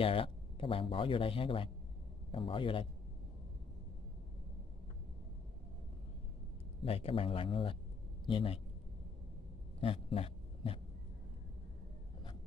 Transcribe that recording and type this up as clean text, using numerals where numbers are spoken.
Giờ á, các bạn bỏ vô đây ha các bạn. Các bạn bỏ vô đây. Đây các bạn lặn nó lên như thế này ha, nè nè.